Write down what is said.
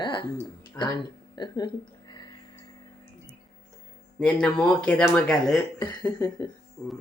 ನಿನ್ನ ಮೋಕೆದ ಮಗಲು.